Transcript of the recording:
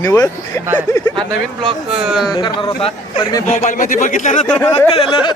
निवळ. नाही, हा नवीन ब्लॉग करणार होता, पण मी मोबाईल मध्ये बघितल्यानंतर मला कळलं.